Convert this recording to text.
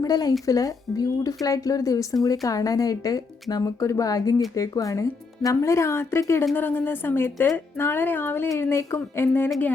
നമ്മുടെ ലൈഫിൽ ബ്യൂട്ടിഫുൾ ആയിട്ടുള്ളൊരു ദിവസം കൂടി കാണാനായിട്ട് നമുക്കൊരു ഭാഗ്യം കിട്ടിയേക്കുവാണ്. നമ്മൾ രാത്രി കിടന്നുറങ്ങുന്ന സമയത്ത് നാളെ രാവിലെ എഴുന്നേക്കും എന്നതിന്.